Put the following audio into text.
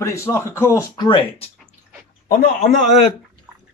But it's like a coarse grit. I'm not a.